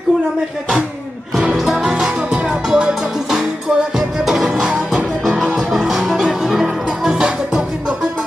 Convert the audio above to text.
כולם מחכים. עכשיו אני קובע פה את החוקים, כל החבר'ה. אני מפוצץ את האוזן בתוכן לא.